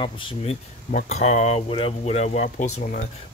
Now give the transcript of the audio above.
Accomplishment, my car, whatever, whatever. I post it online.